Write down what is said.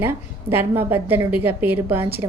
ధర్మబద్ధనుడిగా పేరుగాంచిన.